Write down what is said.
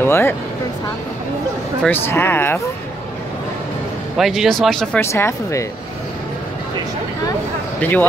What? First half. First half? Why did you just watch the first half of it? Huh? Did you